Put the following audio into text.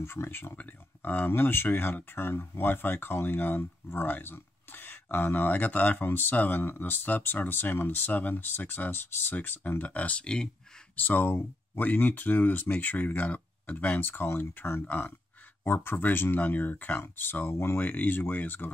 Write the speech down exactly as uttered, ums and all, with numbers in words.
Informational video. Uh, I'm gonna show you how to turn Wi-Fi calling on Verizon. Uh, now I got the iPhone seven. The steps are the same on the seven, six S, six, and the S E. So what you need to do is make sure you've got advanced calling turned on or provisioned on your account. So one way, easy way is go to